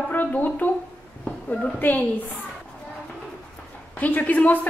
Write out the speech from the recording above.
O produto do tênis. Gente, eu quis mostrar.